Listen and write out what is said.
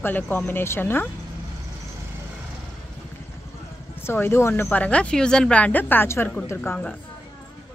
Colour combination. So இது ஒன்று பாருங்கள், fusion brand patch work கொடுத்துருக்காங்க.